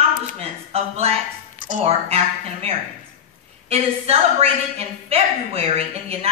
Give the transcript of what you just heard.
Accomplishments of blacks or African Americans. It is celebrated in February in the United